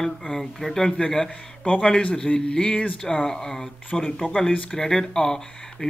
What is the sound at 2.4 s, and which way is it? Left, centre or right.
Speech, centre.